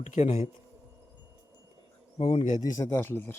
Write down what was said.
फुटके नाहीत, बघून घ्या दिसत असलं तर.